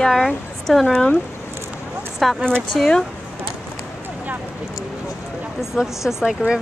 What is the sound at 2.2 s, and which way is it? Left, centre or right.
Speech, centre.